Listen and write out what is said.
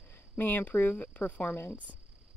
may improve performance.